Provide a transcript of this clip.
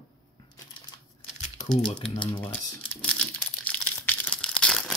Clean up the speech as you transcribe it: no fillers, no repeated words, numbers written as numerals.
Cool looking nonetheless.